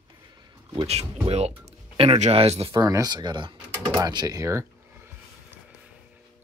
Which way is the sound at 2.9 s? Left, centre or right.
Right.